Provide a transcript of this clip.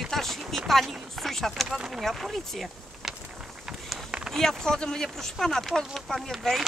Korytarz i pani sąsiadka zadzwoniła policję. I ja wchodzę, mówię, proszę pana, pozwól pan mnie wejść.